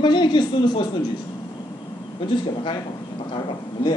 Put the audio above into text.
Imagine que isso tudo fosse no disco. O disco ia pra cá, ia pra lá, ia pra cá, ia pra lá.